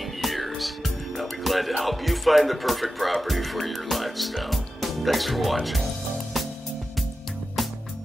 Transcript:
Years. And I'll be glad to help you find the perfect property for your lifestyle. Thanks for watching.